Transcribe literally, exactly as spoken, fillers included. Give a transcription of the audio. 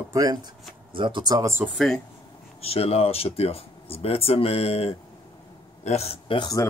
Print, זה התוצר הסופי של השטיח. אז בעצם איך, איך זה.